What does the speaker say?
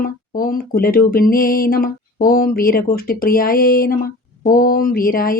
ഓം കുലരൂപിണ്യൈ നമ. ഓം വീരഗോഷ്ഠിപ്രിയായൈ നമ. ഓം വീരായ.